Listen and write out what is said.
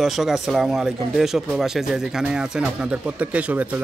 দর্শক আসসালামু আলাইকুম। দেশ ও প্রবাসে যে যেখানে আছেন আপনাদের প্রত্যেককেই শুভেচ্ছা।